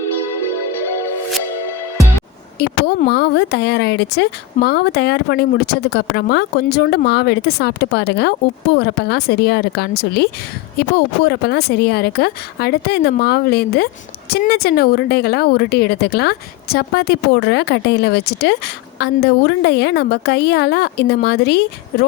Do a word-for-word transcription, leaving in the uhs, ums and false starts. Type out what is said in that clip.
இப்போது மாவு தயாராகிடுச்சு. மாவு தயார் பண்ணி முடித்ததுக்கப்புறமா கொஞ்சோண்டு மாவு எடுத்து சாப்பிட்டு பாருங்கள், உப்பு உரப்பெல்லாம் சரியாக இருக்கான்னு சொல்லி. இப்போது உப்பு உரப்பெல்லாம் சரியாக இருக்குது. அடுத்து இந்த மாவுலேருந்து சின்ன சின்ன உருண்டைகளாக உருட்டி எடுத்துக்கலாம். சப்பாத்தி போடுற கட்டையில் வச்சுட்டு அந்த உருண்டையை நம்ம கையால் இந்த மாதிரி ரோ.